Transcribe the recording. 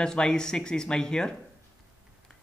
Plus y is 6 is my here.